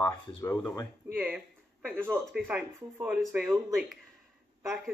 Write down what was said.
Laugh as well, don't we? Yeah, I think there's a lot to be thankful for as well. Like, back